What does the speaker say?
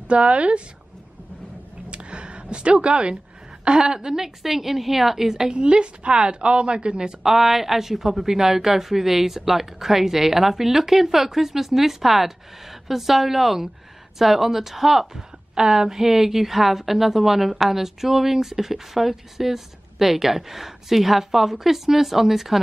Those. I'm still going. The next thing in here is a list pad. Oh my goodness, I, as you probably know, go through these like crazy, and I've been looking for a Christmas list pad for so long. So on the top here you have another one of Anna's drawings, if it focuses. There you go. So you have Father Christmas on this kind